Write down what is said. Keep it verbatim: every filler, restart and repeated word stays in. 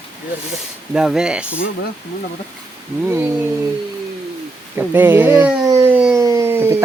The best. Mm. Kape. Kape.